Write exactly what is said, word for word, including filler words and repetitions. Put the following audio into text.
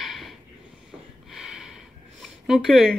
Okay.